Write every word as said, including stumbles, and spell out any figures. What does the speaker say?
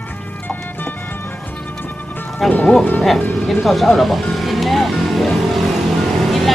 ยังหูแม่กินข้าวเช้าแล้วบ่ กินแล้ว กินแล้ว.